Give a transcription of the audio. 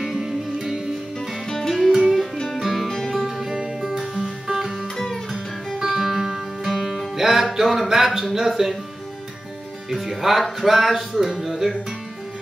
That don't amount to nothing if your heart cries for another.